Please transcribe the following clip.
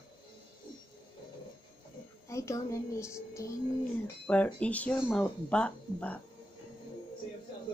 I don't understand you. Where is your mouth? Ba, ba.